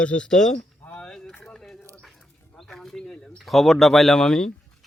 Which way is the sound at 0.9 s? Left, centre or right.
Centre.